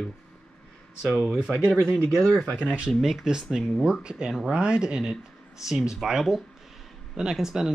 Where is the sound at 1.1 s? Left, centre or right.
Centre.